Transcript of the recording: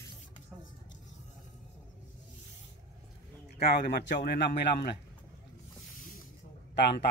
Cao thì mặt chậu lên 55 này. Tàn.